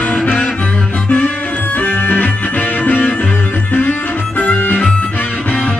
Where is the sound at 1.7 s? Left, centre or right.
Left.